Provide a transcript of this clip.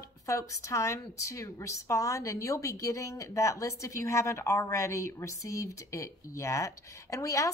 Folks time to respond, and you'll be getting that list if you haven't already received it yet. And we ask